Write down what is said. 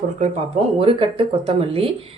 பொருட்கள் பார்ப்போம். ஒரு கட்டு கொத்தமல்லி,